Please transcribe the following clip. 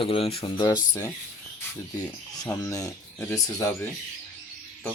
এগুলো অনেক সুন্দর আসছে, যদি সামনে রেসে যাবে।